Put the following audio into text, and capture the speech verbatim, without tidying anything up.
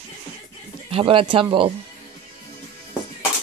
How about a tumble?